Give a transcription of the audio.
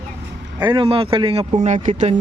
Ayun o, mga kalingap, kung nakita.